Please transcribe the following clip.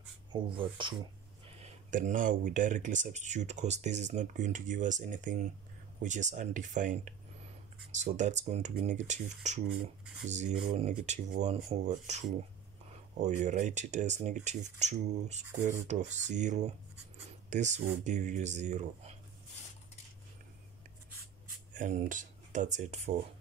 over 2. Then now we directly substitute, because this is not going to give us anything which is undefined. So that's going to be negative 2, 0, negative 1 over 2. Or you write it as negative 2 square root of 0. This will give you 0. And that's it for